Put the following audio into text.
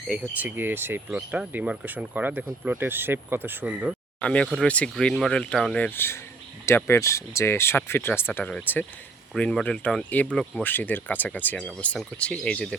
এই হচ্ছে গিয়ে সেই প্লটটা ডিমার্কেশন করা। দেখুন প্লটের শেপ কত সুন্দর। আমি এখন রয়েছি গ্রিন মডেল টাউনের ড্যাপের যে 60 ফিট রাস্তাটা রয়েছে, green model town এ ব্লক মসজিদের কাছাকাছি আমি অবস্থান করছি। এই যে।